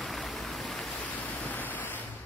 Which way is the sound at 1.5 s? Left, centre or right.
Left.